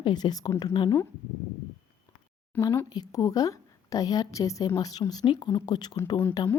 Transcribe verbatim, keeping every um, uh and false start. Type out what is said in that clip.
వేసేసుకుంటున్నాను. మనం ఎక్కువగా తయారు చేసే మష్రూమ్స్ని కొనుక్కొచ్చుకుంటూ ఉంటాము.